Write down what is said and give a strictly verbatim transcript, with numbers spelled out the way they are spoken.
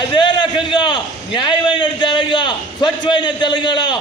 అదే రకంగా న్యాయమైన తెలంగాణ, స్వచ్ఛమైన తెలంగాణ.